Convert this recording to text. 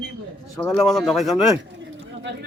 সকালে বাজার ঢাকাইছাম রে।